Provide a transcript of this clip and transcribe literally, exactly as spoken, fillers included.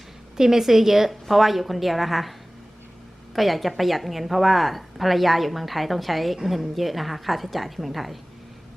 ที่ไม่ซื้อเยอะ เพราะว่าอยู่คนเดียวนะคะ ก็อยากจะประหยัดเงิน เพราะว่าภรรยาอยู่เมืองไทยต้องใช้เงินเยอะนะคะ ค่าใช้จ่ายที่เมืองไทย